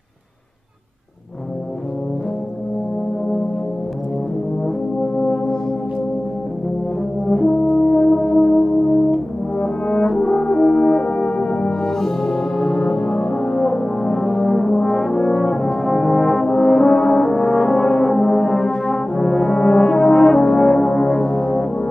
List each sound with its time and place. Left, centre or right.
5.0 s brass instrument: centre
7.2 s brass instrument: centre
9.6 s brass instrument: left
10.4 s french horn: left
11.8 s brass instrument: centre